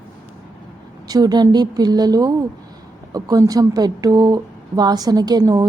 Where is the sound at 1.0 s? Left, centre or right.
Centre.